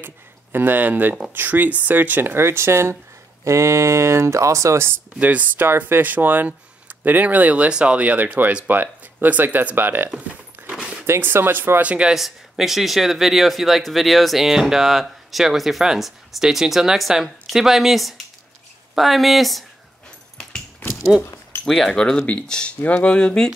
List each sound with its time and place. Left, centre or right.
0.0 s speech: right
3.4 s speech: right
5.2 s speech: right
5.7 s speech: right
11.8 s speech: right
12.1 s speech: centre
21.6 s speech: centre